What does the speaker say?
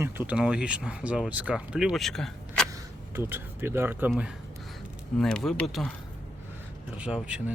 Тут аналогічно заводська плівочка. Тут під арками не вибито, ржавчини.